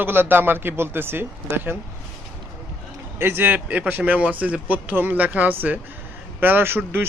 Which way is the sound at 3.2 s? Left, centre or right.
Right.